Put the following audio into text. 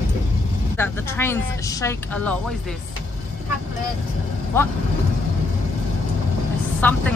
That the trains shake a lot. What is this? Chocolate. What? There's something.